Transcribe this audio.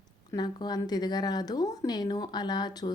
నాకు అంత ఇదిగా రాదు. నేను అలా.